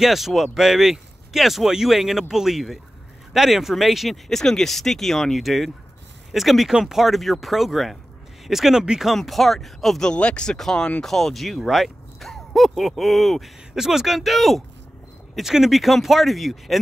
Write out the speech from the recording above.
Guess what, baby? Guess what? You ain't gonna believe it. That information, it's gonna get sticky on you, dude. It's gonna become part of your program. It's gonna become part of the lexicon called you, right? This is what it's gonna do. It's gonna become part of you. And